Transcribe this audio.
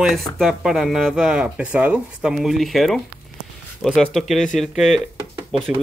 Está para nada pesado, está muy ligero. O sea, esto quiere decir que posiblemente